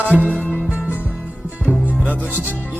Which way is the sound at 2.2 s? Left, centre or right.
Right.